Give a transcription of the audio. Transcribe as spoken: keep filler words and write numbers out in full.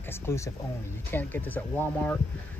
Exclusive only. You can't get this at Walmart.